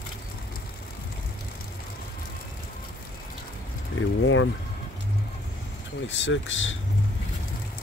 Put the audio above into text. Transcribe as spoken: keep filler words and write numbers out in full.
Pretty warm. twenty-six.